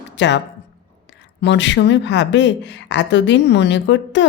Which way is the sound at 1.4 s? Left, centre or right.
Left.